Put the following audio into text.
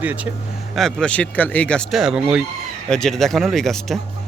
দিয়েছে। হ্যাঁ, পুরো শীতকাল এই গাছটা এবং ওই যেটা দেখানো হলো এই গাছটা।